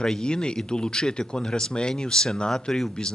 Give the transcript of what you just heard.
Країни і долучити конгресменів, сенаторів, бізнесменів.